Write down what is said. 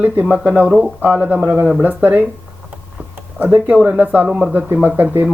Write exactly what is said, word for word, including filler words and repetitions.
ತಿಮ್ಮಕ್ಕನವರು ಆಲದ ಮರಗಳನ್ನು ಬೆಳೆಸ್ತಾರೆ. ಅದಕ್ಕೆ ಅವರನ್ನ ಸಾಲು ಮರದ ತಿಮ್ಮಕ್ಕ ಅಂತ ಏನು.